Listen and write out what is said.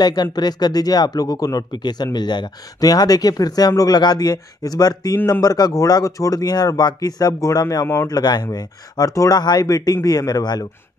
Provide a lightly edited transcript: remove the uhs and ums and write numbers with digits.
Icon press कर दीजिए, आप लोगों को नोटिफिकेशन मिल जाएगा। तो यहाँ देखिए फिर से हम लोग लगा दिए, इस बार 3 नंबर का घोड़ा को छोड़ दिए हैं और बाकी सब घोड़ा में अमाउंट लगाए हुए हैं और थोड़ा हाई बेटिंग भी है मेरे भाई लोग।